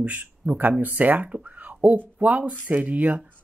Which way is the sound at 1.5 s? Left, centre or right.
Right.